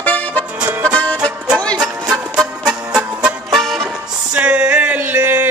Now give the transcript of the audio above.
Oi!